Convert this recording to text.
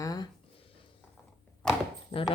แล้วเร